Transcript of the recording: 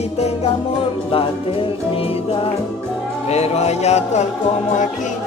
Tengamos la eternidad, pero allá tal como aquí.